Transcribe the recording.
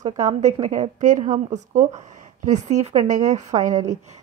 काम देखने गए, फिर हम उसको रिसीव करने गए फाइनली।